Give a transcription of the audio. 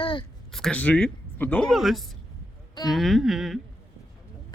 Скажи, сподобалось? Угу.